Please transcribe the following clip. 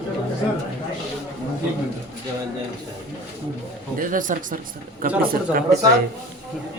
Sir sir sir Kapadi sir, Kapadi Saheb.